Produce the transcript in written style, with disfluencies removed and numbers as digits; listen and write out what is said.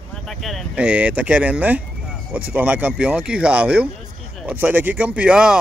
Mas tá querendo. É, tá querendo, né? Pode se tornar campeão aqui já, viu? Pode sair daqui campeão.